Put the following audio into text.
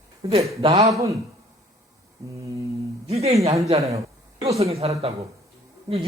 근데 라합은 유대인이 아니잖아요. 여리고성에 살았다고.